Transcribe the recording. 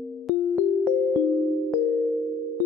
(no speech)